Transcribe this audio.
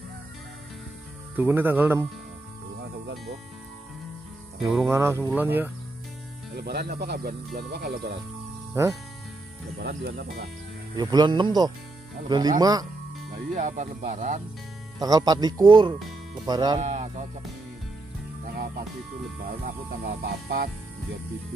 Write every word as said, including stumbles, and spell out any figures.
Tunggunya tanggal enam. Urungan sebulan, Bok. Ya urung ana sebulan ya. Lebaran apa kah? Bulan, bulan apa kah lebaran? Hah? Lebaran bulan apa kah? Ya bulan enam toh. Nah, bulan lima. Nah iya, bar lebaran. Tanggal empat likur lebaran. Nah, cocok nih. Tanggal empat itu lebaran, aku tanggal empat, dia.